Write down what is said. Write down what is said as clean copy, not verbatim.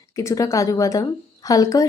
কিছুটা কাজু বাদাম, হালকা।